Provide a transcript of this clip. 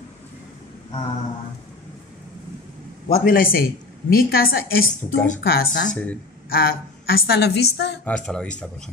What will I say? Mi casa es tu casa. Sí. Hasta la vista? Hasta la vista, por ejemplo.